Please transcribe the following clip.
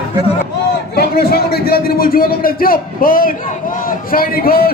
বাঁকুড়া সাংগঠনিক জেলা তৃণমূল যুব কংগ্রেস জিন্দাবাদ। সায়নী ঘোষ।